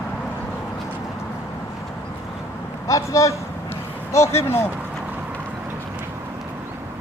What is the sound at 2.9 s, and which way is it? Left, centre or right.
Speech, left.